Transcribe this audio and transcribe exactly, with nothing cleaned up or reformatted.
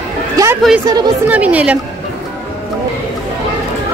Gel polis arabasına binelim.